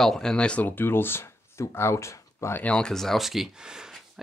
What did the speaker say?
And nice little doodles throughout by Alan Kosowski.